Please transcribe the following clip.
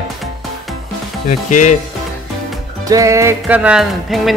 이렇게 쬐깐한 팩맨.